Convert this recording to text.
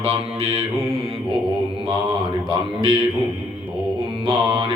Padme Hum Om Mani Padme Hum Om Mani.